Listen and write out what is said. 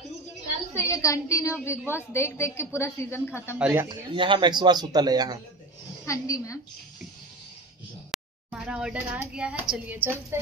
कल से ये continue big boss देख देख के पूरा सीजन खत्म और कर दिया। यहाँ मैक्सवा सुतल है यहाँ ठंडी में। हमारा ऑर्डर आ गया है, चलिए चलते।